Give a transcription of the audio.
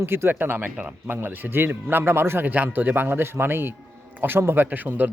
কিন্তু একটা নাম বাংলাদেশে, যে নামটা মানুষ আগে জানতো যে বাংলাদেশ মানেই অসম্ভব একটা সুন্দর।